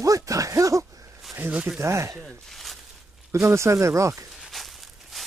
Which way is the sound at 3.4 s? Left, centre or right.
Right.